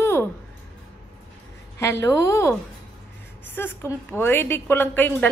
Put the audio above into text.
Hello. Sus, kung pwede ko lang kayong